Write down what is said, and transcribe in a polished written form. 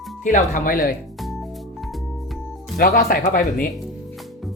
ที่เราทำไว้เลย เราก็ใส่เข้าไปแบบนี้